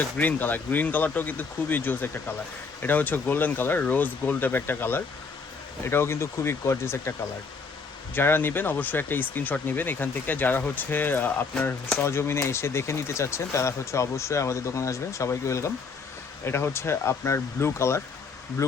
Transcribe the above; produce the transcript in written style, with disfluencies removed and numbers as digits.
Green colour, green কালারটাও কিন্তু খুবই জোস একটা কালার। এটা হচ্ছে golden colour, rose gold type একটা কালার। এটাও কিন্তু খুবই গর্জিয়াস একটা কালার। যারা নেবেন অবশ্যই একটা স্ক্রিনশট নেবেন এখান থেকে। যারা হচ্ছে আপনার সরজমিনে এসে দেখে নিতে চাচ্ছেন, তারা হচ্ছে অবশ্যই আমাদের দোকানে আসবেন। সবাইকে welcome. এটা হচ্ছে আপনার blue colour, blue.